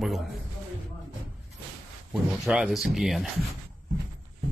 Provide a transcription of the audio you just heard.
We're gonna try this again.